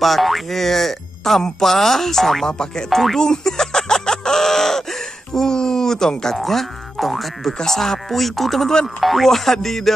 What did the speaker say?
Pakai tampah sama pakai tudung. Tongkatnya tongkat bekas sapu itu teman-teman. Wadidaw.